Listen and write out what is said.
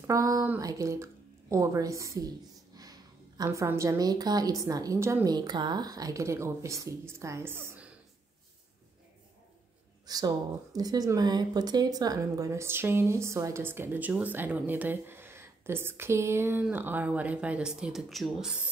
From, I get it overseas. I'm from Jamaica. It's not in Jamaica. I get it overseas, guys. So this is my potato and I'm going to strain it. So I just get the juice. I don't need the skin or whatever. I just need the juice.